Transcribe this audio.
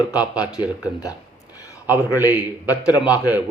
காப்பாற்றியிருக்கின்றார். அவர்களை பத்திரமாக.